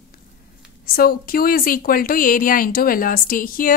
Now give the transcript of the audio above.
So Q is equal to area into velocity. Here